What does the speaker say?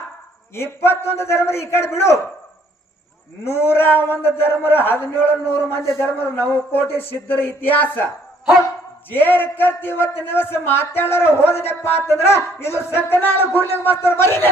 21 ಧರ್ಮರು ಈ ಕಡೆ ಬಿಡು, 101 ಧರ್ಮರು, 1700 ಮಂದಿ ಧರ್ಮರು, 9 ಕೋಟಿ ಸಿದ್ಧರ ಇತಿಹಾಸ. ಜೇರ್ ಕರ್ತಿ ಇವತ್ತಿನ ದಿವಸ ಮಾತಾಡಾರ ಹೋದನಪ್ಪ ಅಂತಂದ್ರ ಇದು ಸಕ್ಕನಾಳ ಗುರ್ಲಿಂಗ ಮಾಸ್ತರ್ ಮರೀನೆ.